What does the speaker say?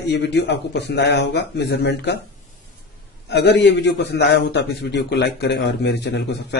ये वीडियो आपको पसंद आया होगा मेजरमेंट का। अगर ये वीडियो पसंद आया हो तो आप इस वीडियो को लाइक करें और मेरे चैनल को सब्सक्राइब।